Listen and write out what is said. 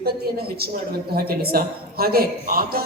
ಉತ್ಪತ್ತಿಯನ್ನು ಹೆಚ್ಚು ಮಾಡುವಂತಹ ಕೆಲಸ, ಹಾಗೆ ಆಕಾರ.